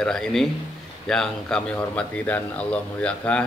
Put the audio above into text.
Daerah ini yang kami hormati dan Allah muliakan.